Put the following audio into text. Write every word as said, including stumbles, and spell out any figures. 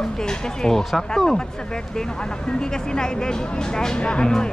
Day kasi Oh, sakto. Tatapat sa birthday ng anak. Hindi kasi na-dedicate dahil nga ano Mm. eh.